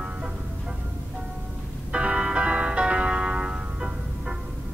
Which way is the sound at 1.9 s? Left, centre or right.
Centre.